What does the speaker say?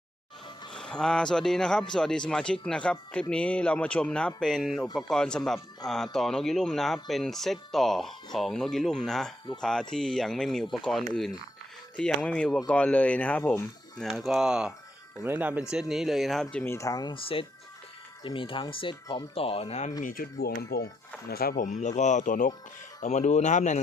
สวัสดีนะครับ สวัสดีสมาชิกนะครับ คลิปนี้เรามาชมนะครับเป็นอุปกรณ์สำหรับต่อนกอีลุ่มนะครับเป็นเซตต่อของนกอีลุ่มนะฮะลูกค้าที่ยังไม่มีอุปกรณ์อื่น ที่ยังไม่มีอุปกรณ์เลยนะครับผมนะก็ผมแนะนำเป็นเซตนี้เลยนะครับ จะมีทั้งเซตพร้อมต่อนะมีชุดบ่วงลำโพงนะครับผมแล้วก็ตัวนกเรามาดูนะครับใน